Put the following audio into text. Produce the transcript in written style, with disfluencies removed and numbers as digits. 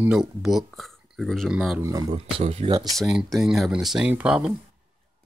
Notebook. There goes your model number. So if you got the same thing, having the same problem,